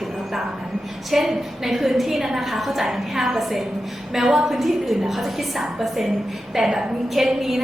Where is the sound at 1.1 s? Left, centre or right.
Centre.